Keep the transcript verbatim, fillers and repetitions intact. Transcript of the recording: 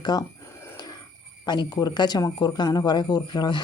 പനിക്കൂർക്ക, ചുമക്കൂർക്ക, അങ്ങനെ കുറേ കൂർക്കകൾ.